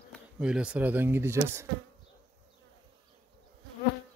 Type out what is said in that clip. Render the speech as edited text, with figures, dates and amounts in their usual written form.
Böyle sıradan gideceğiz.